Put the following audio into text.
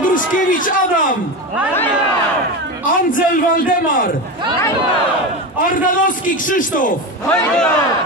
Andruszkiewicz Adam! Andzel Waldemar! Ardanowski Krzysztof!